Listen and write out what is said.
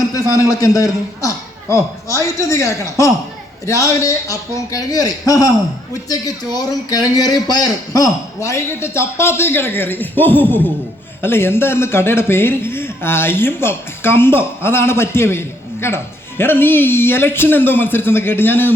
അങ്ങനത്തെ സാധനങ്ങളൊക്കെ എന്തായിരുന്നു? ഓ. വൈകിട്ട് നീ കേൾക്കണം. രാവിലെ അപ്പവും കിഴങ്ങ് കറി, ഉച്ചയ്ക്ക് ചോറും കിഴങ്ങേറി പയറും, വൈകിട്ട് ചപ്പാത്തിയും കിഴങ്ങേറി. ഓഹോ, അല്ല, എന്തായിരുന്നു കടയുടെ പേര്? ഇമ്പം. കമ്പം, അതാണ് പറ്റിയ പേര് കേട്ടോ. എടാ, നീ ഇലക്ഷൻ എന്തോ മത്സരിച്ചെന്ന് കേട്ട് ഞാൻ.